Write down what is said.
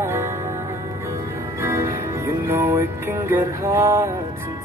You know it can get hard.